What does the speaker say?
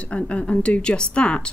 and do just that.